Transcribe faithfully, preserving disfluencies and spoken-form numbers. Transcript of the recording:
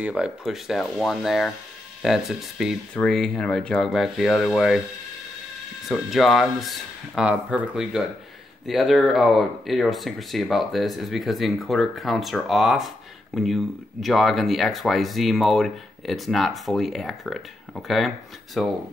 If I push that one there, that's at speed three, and if I jog back the other way, so it jogs uh, perfectly good. The other uh, idiosyncrasy about this is because the encoder counts are off, when you jog in the X Y Z mode, it's not fully accurate, okay? So